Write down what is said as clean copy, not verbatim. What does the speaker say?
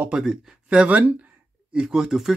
Opposite. 7 equals to